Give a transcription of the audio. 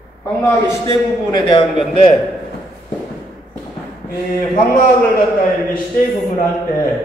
황마학의 시대 구분에 대한 건데, 이 황마학을 갖다 이렇게 시대 구분할 때